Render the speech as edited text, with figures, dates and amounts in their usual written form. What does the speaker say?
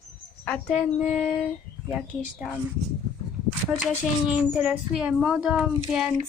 Ateny jakieś tam. Choć ja się nie interesuję modą, więc.